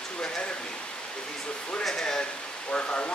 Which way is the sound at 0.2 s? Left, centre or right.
Left.